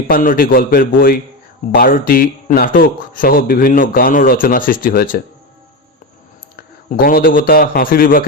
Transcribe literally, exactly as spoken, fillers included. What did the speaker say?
তিপ্পান্নটি গল্পের বই, বারোটি নাটক সহ বিভিন্ন গান ও রচনা সৃষ্টি হয়েছে। গণদেবতা হাঁসুলি।